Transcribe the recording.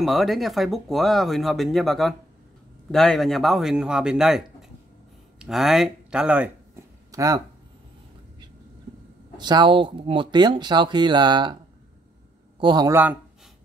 Mở đến cái Facebook của Huỳnh Hòa Bình nha bà con. Đây, và nhà báo Huỳnh Hòa Bình đây. Đấy, trả lời. Không? Sau một tiếng sau khi là cô Hồng Loan.